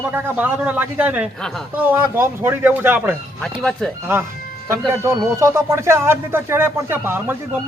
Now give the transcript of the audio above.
કાકા, મારા જોડે લાગી જાય ને હા. તો આ ગોમ છોડી દેવું છે આપણે. સાચી વાત છે. હા, કેમ કે જો લોસો તો પડશે, આજ નહીં તો ચેડે પડશે. ભારમલજી ગોમ.